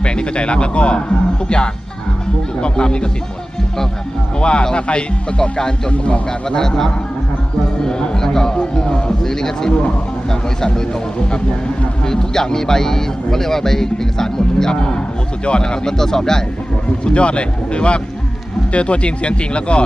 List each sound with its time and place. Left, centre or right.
0.0 s speech: left
4.4 s speech: left
5.9 s a man's voice: left
6.5 s speech: centre
7.9 s a sound: centre
9.2 s a man's voice: centre
12.0 s a man's voice: centre
14.7 s speech: left
15.9 s a man's voice: centre
17.0 s speech: left